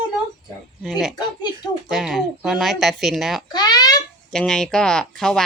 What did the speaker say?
เนาะ ครับ นี่แหละ ผิดก็ผิดถูกก็ จ้า ถูก พ่อน้อยตัดสินแล้ว ครับ ยังไงก็เขาวาง